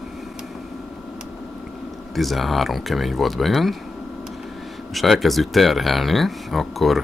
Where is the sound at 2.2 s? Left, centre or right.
Centre.